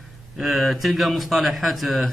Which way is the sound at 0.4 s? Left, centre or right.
Centre.